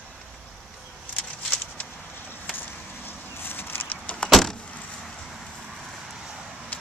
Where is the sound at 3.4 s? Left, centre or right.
Left.